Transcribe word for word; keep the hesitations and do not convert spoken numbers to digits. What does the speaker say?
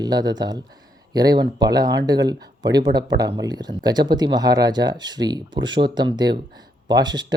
இல்லாததால் இறைவன் பல ஆண்டுகள் வழிபடப்படாமல் இருந்தார். கஜபதி மகாராஜா ஸ்ரீ புருஷோத்தம் தேவ் பாசிஷ்ட.